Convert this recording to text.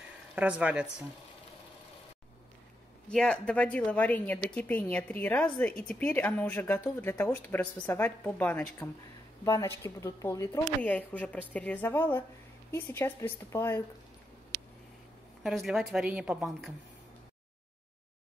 развалятся. Я доводила варенье до кипения 3 раза, и теперь оно уже готово для того, чтобы расфасовать по баночкам. Баночки будут пол-литровые, я их уже простерилизовала. И сейчас приступаю разливать варенье по банкам.